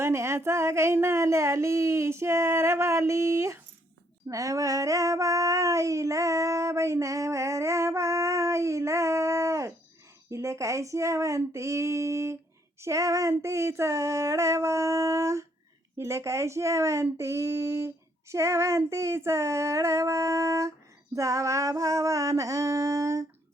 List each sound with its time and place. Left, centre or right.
0.0 s speech: right
4.3 s a sound: right
10.3 s speech: right